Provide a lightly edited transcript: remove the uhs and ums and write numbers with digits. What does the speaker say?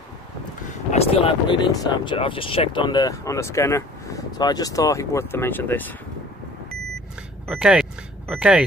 I still have readings. I've just checked on the scanner, so I just thought it worth to mention this. Okay,